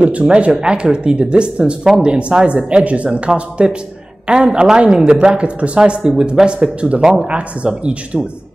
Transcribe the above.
To measure accurately the distance from the incisal edges and cusp tips and aligning the brackets precisely with respect to the long axis of each tooth.